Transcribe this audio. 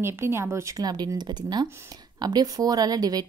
எப்படி ஞாபகம் வச்சுக்கலாம் அப்படின்னு வந்து பார்த்திங்கன்னா, அப்படியே 4ஆல் டிவைட்.